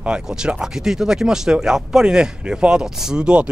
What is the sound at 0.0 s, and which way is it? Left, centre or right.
Speech, centre.